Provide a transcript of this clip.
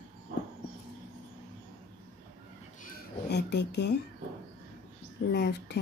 এতেকে লেফ্ট।